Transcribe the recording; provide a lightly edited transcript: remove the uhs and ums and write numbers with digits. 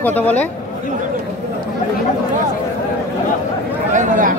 কত বলে?